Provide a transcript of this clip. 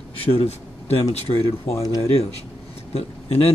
Should have demonstrated why that is. But in any